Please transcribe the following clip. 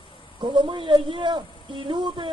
Коломия є і люди.